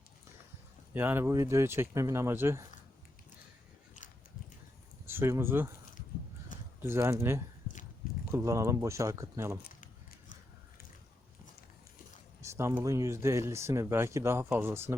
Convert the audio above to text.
Yani bu videoyu çekmemin amacı suyumuzu düzenli kullanalım, boşa akıtmayalım. İstanbul'un %50'sini, belki daha fazlasını.